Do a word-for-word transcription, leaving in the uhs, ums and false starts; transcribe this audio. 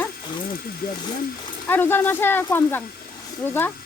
আর রোজার মাসে কম যান রোজা।